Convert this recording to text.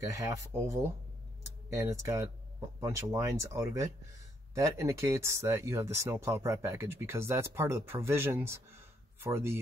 A half oval, and it's got a bunch of lines out of it. That indicates that you have the snowplow prep package, because that's part of the provisions for the